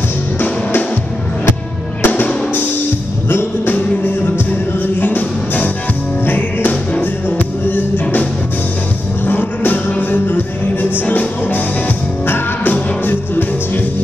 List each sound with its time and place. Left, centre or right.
2.0 s music: left
3.3 s music: left
5.0 s music: left
9.3 s music: left